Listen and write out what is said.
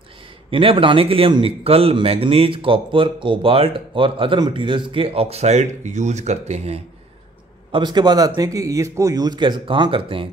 इन्हें बनाने के लिए हम निकल, manganese, copper, cobalt और अदर मटेरियल्स के ऑक्साइड यूज करते हैं। अब इसके बाद आते हैं कि इसको यूज कैसे कहाँ करते हैं।